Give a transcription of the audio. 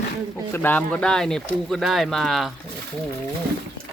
กระดามก็ได้เนี่ยปูก็ได้มา โอ้โห